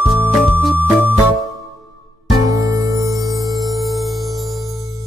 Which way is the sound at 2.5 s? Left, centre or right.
Centre.